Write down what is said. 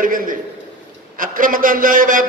జరిగింది. అక్రమ గంజాయి.